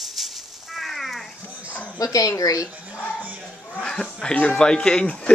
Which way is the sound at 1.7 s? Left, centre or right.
Left.